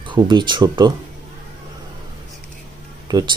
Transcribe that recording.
খুবই ছোট। তো।